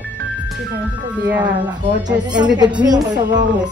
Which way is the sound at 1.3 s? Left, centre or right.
Centre.